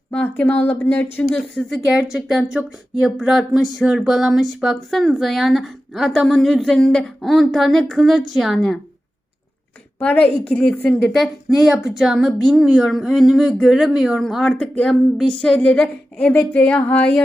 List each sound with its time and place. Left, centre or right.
0.1 s a woman's voice: left
1.9 s a woman's voice: centre
10.0 s a woman's voice: left
10.8 s a woman's voice: centre
14.5 s speech: centre
15.5 s speech: centre